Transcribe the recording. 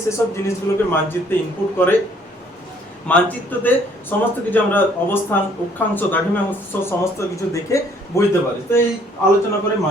সেসব জিনিসগুলোকে মানচিত্রে ইনপুট করে। মানচিত্রতে সমস্ত কিছু আমরা অবস্থান, অক্ষাংশ, দ্রাঘিমাংশ সমস্ত কিছু দেখে বুঝতে পারি। তো এই আলোচনা করে।